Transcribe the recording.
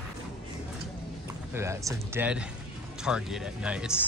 Look at that, it's a dead Target at night. It's